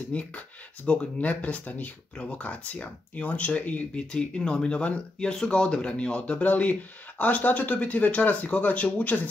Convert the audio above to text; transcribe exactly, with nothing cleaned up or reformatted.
Zbog neprestanih provokacija. I on će i biti nominovan jer su ga odabrani odabrali. A šta će to biti večeras i koga će učesnici